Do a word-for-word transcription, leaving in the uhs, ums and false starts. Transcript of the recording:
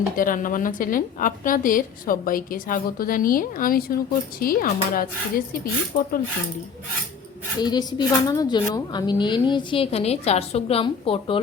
গীতা রান্নাবান্না চ্যানেল আপনাদের সবাইকে স্বাগত জানিয়ে আমি শুরু করছি আমার আজকের রেসিপি পটল চিংড়ি। এই রেসিপি বানানোর জন্য আমি নিয়ে নিয়েছি এখানে চারশো গ্রাম পটল।